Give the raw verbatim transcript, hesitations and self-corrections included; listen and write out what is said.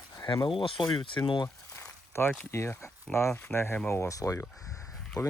Г М О сою ціну, так і на не Г М О сою. По